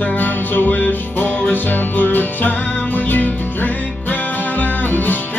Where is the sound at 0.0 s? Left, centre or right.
Left.